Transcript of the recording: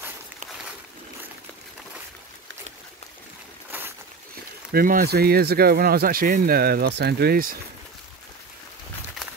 Reminds me years ago when I was actually in Los Angeles.